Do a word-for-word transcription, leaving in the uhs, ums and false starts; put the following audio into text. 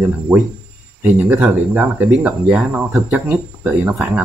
Doanh hàng quý. Thì những cái thời điểm đó là cái biến động giá nó thực chất nhất, tại vì nó phản ánh.